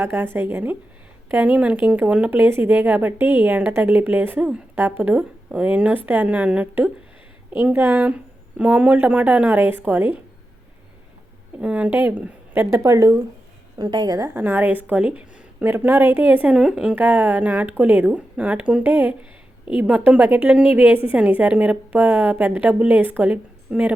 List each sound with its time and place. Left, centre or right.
0.0 s a woman's voice: right
4.4 s a woman's voice: centre
4.7 s speech: right
11.6 s a woman's voice: centre
12.5 s a woman's voice: right
13.7 s a woman's voice: right
14.3 s speech: right
16.6 s a woman's voice: centre
16.9 s speech: right